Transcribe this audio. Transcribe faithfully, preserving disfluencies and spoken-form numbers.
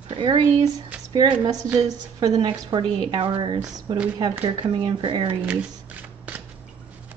For Aries, spirit messages for the next forty-eight hours. What do we have here coming in for Aries?